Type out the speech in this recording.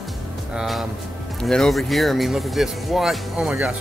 And then over here, I mean, look at this. What? Oh my gosh.